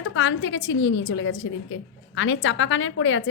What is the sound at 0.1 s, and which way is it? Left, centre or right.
A woman's voice, left.